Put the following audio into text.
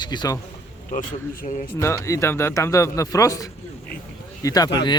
Są. To osobnica jest. No i tam no Frost? I ta pewnie, nie?